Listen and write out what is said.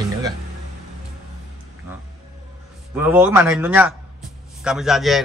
Nữa kìa. Đó. Vừa vô cái màn hình luôn nha. Camera.